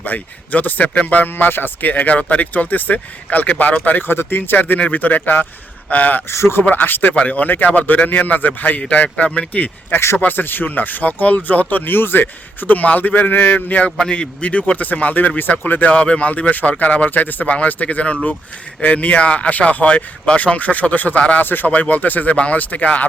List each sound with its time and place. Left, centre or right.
0.0 s speech: left
6.3 s speech: left
6.6 s speech: left
14.0 s speech: centre